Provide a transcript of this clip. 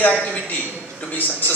Activity to be successful.